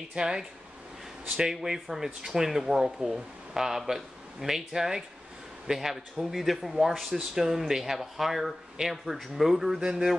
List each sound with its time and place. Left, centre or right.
0.1 s speech: centre